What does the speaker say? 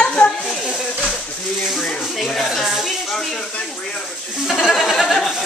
It's me and Brianna. Thank you. I was gonna thank Brianna, but she's.